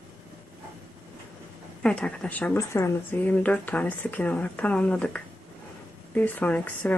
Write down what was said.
Evet arkadaşlar, bu sıramızı 24 tane sık iğne olarak tamamladık. Bir sonraki sıra.